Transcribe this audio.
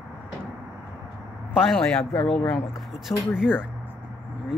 Finally, I rolled around like, what's over here?